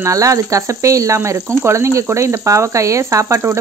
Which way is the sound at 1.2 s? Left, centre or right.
Right.